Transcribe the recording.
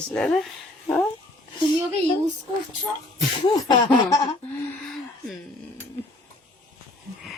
তুমি ওকে ইউজ করছো।